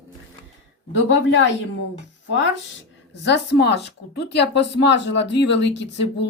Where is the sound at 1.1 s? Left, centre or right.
Left.